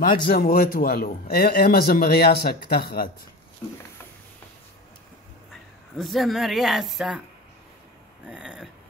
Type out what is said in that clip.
ܡܐ ܟܙܡܪܬ ܗܘܐ ܠܗܘܢ؟ ܐܝܡܐ ܙܡܪܝܬܐ ܟܬܚܪܬ؟ ܙܡܪܝܬܐ،